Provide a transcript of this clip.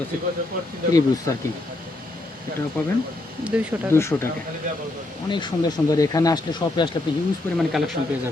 ত্রিভুজ আর কি, এটাও পাবেন 200 টাকা। 200 টাকা। অনেক সুন্দর সুন্দর, এখানে আসলে শপে আসলে আপনি হিউজ পরিমাণে কালেকশন পেয়ে যাবেন।